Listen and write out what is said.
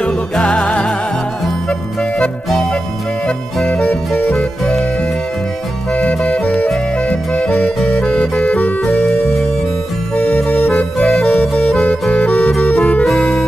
Lugar.